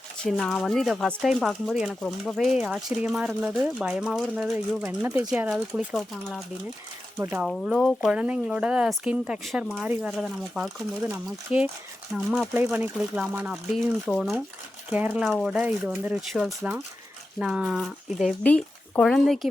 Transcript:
சரி, நான் வந்து இதை ஃபஸ்ட் டைம் பார்க்கும்போது எனக்கு ரொம்பவே ஆச்சரியமாக இருந்தது, பயமாகவும் இருந்தது. ஐயோ, வெண்ணெய் தேய்ச்சி யாராவது குளிக்க வைப்பாங்களா அப்படின்னு. பட் அவ்வளோ குழந்தைங்களோட ஸ்கின் டெக்ஸ்சர் மாறி வர்றதை நம்ம பார்க்கும்போது நமக்கே நம்ம அப்ளை பண்ணி குளிக்கலாமான்னு அப்படின்னு தோணும். கேரளாவோட இது வந்து ரிச்சுவல்ஸ் தான். நான் இதை எப்படி குழந்தைக்கு.